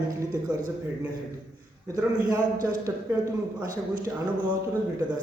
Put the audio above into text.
विकली ते कर्ज फेडण्यासाठी. मित्रांनो, ह्या ज्या टप्प्यातून अशा गोष्टी अनुभवातूनच भेटत असतात.